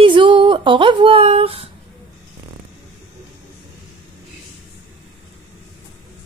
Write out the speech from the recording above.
Bisous, au revoir.